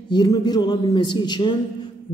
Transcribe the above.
21 olabilmesi için.